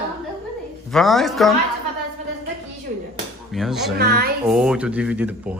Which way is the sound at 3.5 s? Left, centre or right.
Centre.